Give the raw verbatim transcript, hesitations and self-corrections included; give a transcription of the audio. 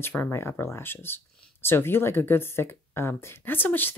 On my upper lashes. So if you like a good thick, um, not so much thick.